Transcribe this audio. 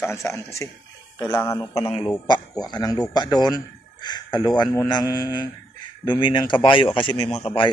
Saan-saan kasi kailangan mo pa ng lupa. Kuha ka ng lupa doon, haluan mo ng dumi ng kabayo kasi may mga kabayo.